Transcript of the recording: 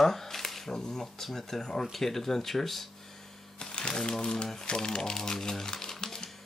Från något som heter Arcade Adventures. Det är någon form av.